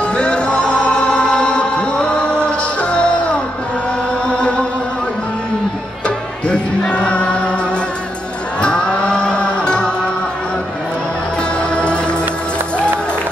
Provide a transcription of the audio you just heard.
ורק השמיים תפילת.